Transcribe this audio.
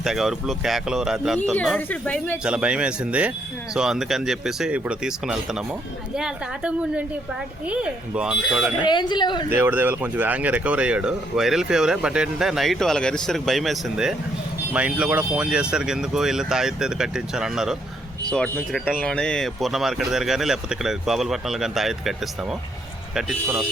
తెగ అరుపులు కేకలు రాత్రి అంతా చాలా భయం వేసింది. సో అందుకని చెప్పేసి ఇప్పుడు తీసుకుని వెళ్తున్నాము. అదే వాళ్ళ తాత ముందు ఈ పాటికి బాగుంది చూడండి. రేంజ్ లో. దేవుడి దేవుళ్ళు కొంచెం వేగంగా రికవర్ అయ్యాడు. వైరల్ ఫీవరే, బట్ ఏంటంటే నైట్ వాళ్ళకి అరిసరికి భయం వేసింది. మా ఇంట్లో కూడా ఫోన్ చేస్తారు, ఎందుకు వెళ్ళి తాయితే అది కట్టించాను అన్నారు. సో అటు నుంచి రిటర్న్లోనే పూర్ణ మార్కెట్ దగ్గర కానీ లేకపోతే ఇక్కడ గోపాలపట్నంలో కానీ తాయెత్తు కట్టిస్తాము, కట్టించుకొని వస్తాము.